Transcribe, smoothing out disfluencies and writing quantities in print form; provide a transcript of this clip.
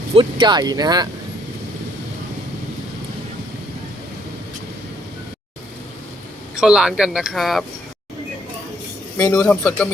ฟุตไก่นะฮะ เข้าร้านกันนะครับ เมนูทำสดก็มี